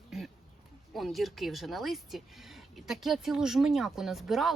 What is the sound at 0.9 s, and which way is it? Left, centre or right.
Speech, centre.